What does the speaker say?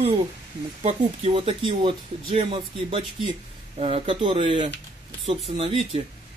К покупке вот такие вот джемовские бачки, которые, собственно, видите,